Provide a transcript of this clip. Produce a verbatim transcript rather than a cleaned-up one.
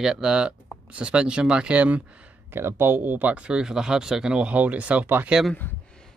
Get the suspension back in, get the bolt all back through for the hub so it can all hold itself back in.